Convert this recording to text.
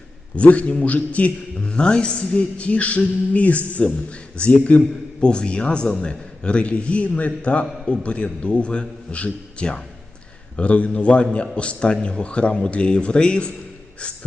В їхньому житті найсвятішим місцем, з яким пов'язане релігійне та обрядове життя. Руйнування останнього храму для євреїв.